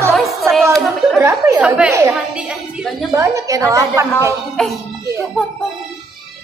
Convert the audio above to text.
Satu album itu berapa ya lagunya ya? Mandi anjir. Banyak banyak ya, 8 kayaknya. Kepotong.